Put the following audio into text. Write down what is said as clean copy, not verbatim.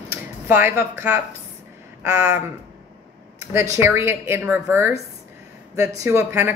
Five of Cups, the Chariot in reverse, the Two of Pentacles.